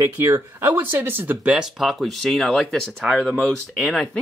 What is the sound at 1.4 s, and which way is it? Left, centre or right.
Speech, centre.